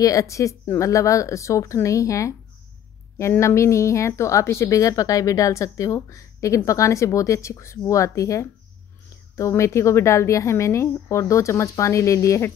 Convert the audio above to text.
ये अच्छी मतलब सॉफ्ट नहीं है या नमी नहीं है, तो आप इसे बगैर पकाए भी डाल सकते हो, लेकिन पकाने से बहुत ही अच्छी खुशबू आती है। तो मेथी को भी डाल दिया है मैंने और 2 चम्मच पानी ले लिया है।